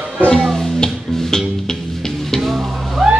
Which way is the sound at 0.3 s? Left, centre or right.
Centre.